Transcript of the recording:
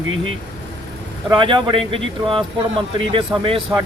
سی۔ راجہ وڑنگ جی ٹرانسپورٹ منتری دے سمیں۔